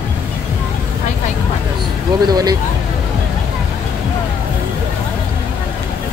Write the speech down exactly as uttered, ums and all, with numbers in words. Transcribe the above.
ಗೋಬಿದ ಒಲಿ.